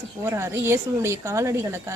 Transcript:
போறாரு. இயேசுனுடைய காலடிகளை.